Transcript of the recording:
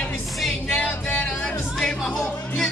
We sing now that I understand my whole.